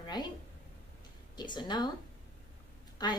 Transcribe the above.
Alright. Okay, so now I